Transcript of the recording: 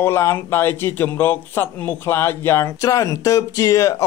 ឡានដែលជាជម្រកសត្វមូសខ្លាយ៉ាងច្រើនទើបជា។